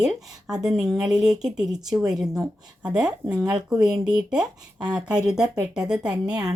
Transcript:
അത് നിങ്ങളിലേക്ക് തിരിച്ചു വരുന്നു. അത് നിങ്ങൾക്ക് വേണ്ടിയിട്ട് കരുതപ്പെട്ടത് തന്നെയാണ്.